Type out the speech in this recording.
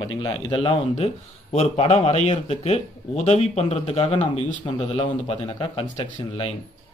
பார்த்தீங்களா? இதெல்லாம் வந்து ஒரு படம் வரையறதுக்கு உதவி பண்ணுறதுக்காக நம்ம யூஸ் பண்ணுறதெல்லாம் வந்து பார்த்தீங்கன்னாக்கா கன்ஸ்ட்ரக்ஷன் லைன்.